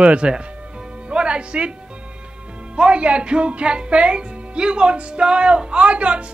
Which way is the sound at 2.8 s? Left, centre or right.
Right.